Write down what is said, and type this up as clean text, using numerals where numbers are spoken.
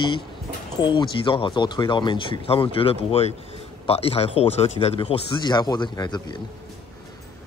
货物集中好之后推到外面去，他们绝对不会把一台货车停在这边，或十几台货车停在这边。